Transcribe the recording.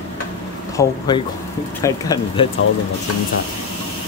偷窥狂在看你在炒什么青菜。